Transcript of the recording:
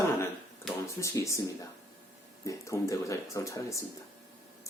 하는 그런 술식이 있습니다. 네, 도움되고자 영상을 촬영했습니다.